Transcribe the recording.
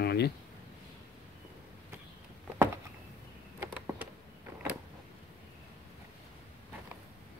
Ni.